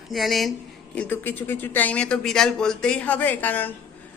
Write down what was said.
জানেন, কিন্তু কিছু কিছু টাইমে তো বিড়াল বলতেই হবে, কারণ।